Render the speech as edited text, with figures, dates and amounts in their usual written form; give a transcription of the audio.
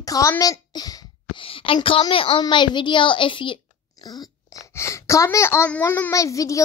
Comment on my video if you comment on one of my videos.